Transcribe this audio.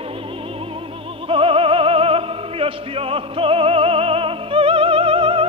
Ah, mia spiatta.